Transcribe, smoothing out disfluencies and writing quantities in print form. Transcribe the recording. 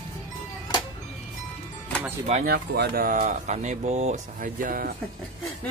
Ini masih banyak tuh, ada kanebo sahaja. Ini.